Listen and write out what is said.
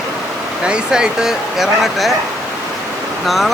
നൈസായിട്ട് ഇറങ്ങട്ടെ. നാളെ.